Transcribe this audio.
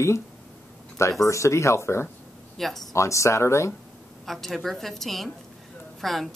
Diversity Health Fair. Yes. On Saturday, October 15th, from